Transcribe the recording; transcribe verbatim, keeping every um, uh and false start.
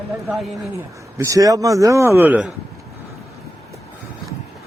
Daha yeni iniyor. Bir şey yapmaz değil mi abi böyle?